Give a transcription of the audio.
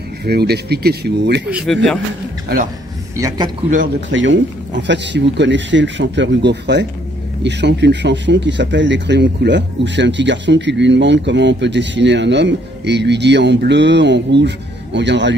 Je vais vous l'expliquer si vous voulez. Je veux bien. Alors, il y a quatre couleurs de crayons. En fait, si vous connaissez le chanteur Hugues Aufray, il chante une chanson qui s'appelle Les crayons de couleur, où c'est un petit garçon qui lui demande comment on peut dessiner un homme, et il lui dit en bleu, en rouge, on viendra lui